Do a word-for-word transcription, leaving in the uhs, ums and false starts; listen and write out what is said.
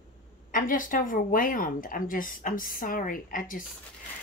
I'm just overwhelmed. I'm just, I'm sorry. I just,